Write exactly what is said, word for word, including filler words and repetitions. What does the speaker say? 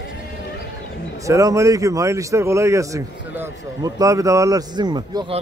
Selamünaleyküm. Hayırlı işler, kolay gelsin. Selam sağ ol. Mutlu abi, davarlar sizin mi? Yok.